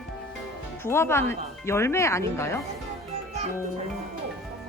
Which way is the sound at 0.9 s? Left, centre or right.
Centre.